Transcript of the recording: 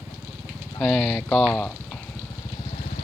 ก็